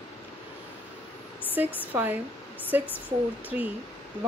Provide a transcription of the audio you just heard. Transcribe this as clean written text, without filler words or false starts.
65643.